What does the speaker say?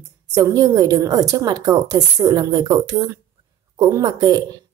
Giống như người đứng ở trước mặt cậu thật sự là người cậu thương. Cũng mặc kệ.